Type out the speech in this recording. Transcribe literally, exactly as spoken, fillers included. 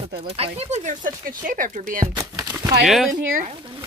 What they look like. I can't believe they're in such good shape after being piled Yeah. in here.